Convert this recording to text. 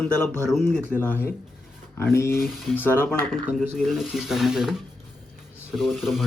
त्याला भरून घेतलेला आहे आणि जरा पण आपण कंजूस गेले नाही चीज टाकण्यासाठी, सर्वत्र.